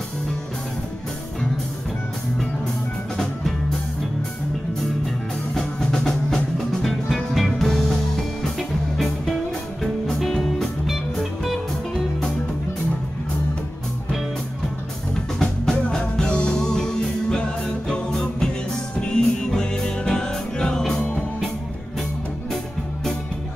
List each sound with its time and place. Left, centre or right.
5.0 s music: centre
15.3 s music: centre
16.0 s music: left
18.9 s music: centre